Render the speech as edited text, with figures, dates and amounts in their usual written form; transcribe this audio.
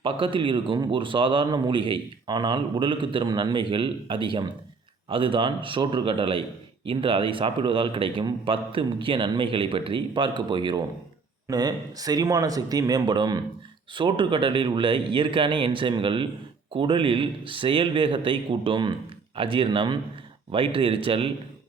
பக்கத்தில் இருக்கும் ஒரு சாதாரண மூலிகை, ஆனால் உடலுக்கு தரும் நன்மைகள் அதிகம். அதுதான் சோற்றுக்கற்றாழை. இன்று அதை சாப்பிடுவதால் கிடைக்கும் 10 முக்கிய நன்மைகளை பற்றி பார்க்க போகிறோம். 1. செரிமான சக்தி மேம்படும். சோற்றுக்கற்றாழையில் உள்ள இயற்கையான என்சைம்கள் குடலில் செயல் வேகத்தை கூட்டும். அஜீரணம், வயிற்று எரிச்சல்,